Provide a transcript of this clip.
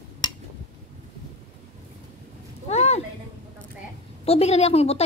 Ah. Tubig na akong ibutang.